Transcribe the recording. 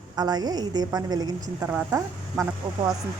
అలాగే ఈ దీపాన్ని వెలిగించిన తర్వాత మనం ఉపవాసం.